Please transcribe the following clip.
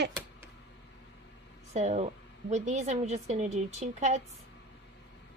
So with these, I'm just going to do two cuts.